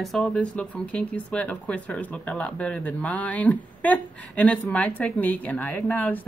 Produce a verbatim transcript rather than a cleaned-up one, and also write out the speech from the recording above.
I saw this look from Kinky Sweat. Of course, hers looked a lot better than mine. And it's my technique, and I acknowledge